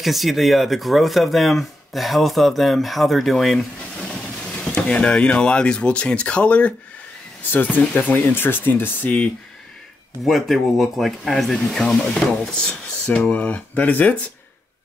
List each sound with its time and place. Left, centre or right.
0.0 s speech: centre
10.2 s speech: centre; by 14.1 s left